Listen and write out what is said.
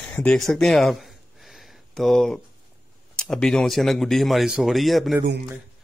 देख सकते हैं आप। तो अभी जो सी ना गुड्डी हमारी सो रही है अपने रूम में।